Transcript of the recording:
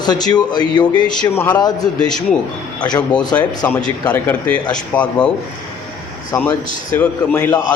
सचिव योगेश महाराज देशमुख, अशोक भाऊसाहेब, सामाजिक कार्यकर्ते अशफाक भाऊ, समाजसेवक महिला.